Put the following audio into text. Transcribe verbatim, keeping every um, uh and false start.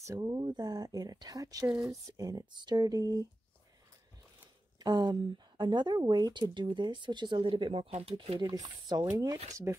So that it attaches and it's sturdy. Um, another way to do this, which is a little bit more complicated, is sewing it before.